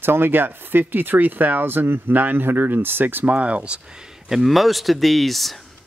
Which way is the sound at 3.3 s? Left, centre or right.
Right.